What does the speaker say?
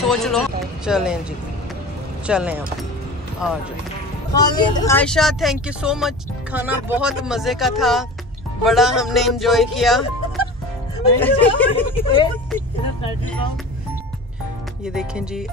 सोच लो। चलें जी, चलें अब आ जाओ। Khalid, Ayesha, thank you so much. खाना बहुत मज़े का था, बड़ा हमने एंजॉय किया। ये देखें जी।